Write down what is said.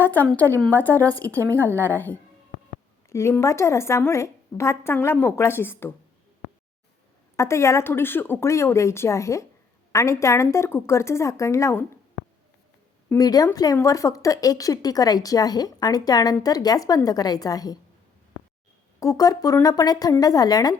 चमचा लिंबाचा रस इथे मी घालणार आहे. लिंबाच्या रसामुळे भात चांगला मोकळा शिजतो. आता याला थोडीशी उकळी येऊ द्यायची आहे आणि त्यानंतर कुकरचं झाकण लावून मीडियम फ्लेमवर फक्त एक शिट्टी करायची आहे आणि त्यानंतर गॅस बंद करायचा आहे. कुकर पूर्णपणे थंड झाल्यानंतर.